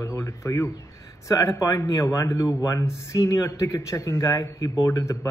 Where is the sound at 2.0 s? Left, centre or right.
Left.